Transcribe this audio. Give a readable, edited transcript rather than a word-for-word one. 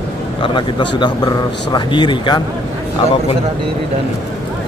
Karena kita sudah berserah diri kan, apapun. Berserah diri dan.